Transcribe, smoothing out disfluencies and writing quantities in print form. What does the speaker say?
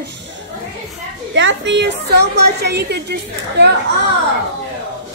That thing is so much that you could just throw up.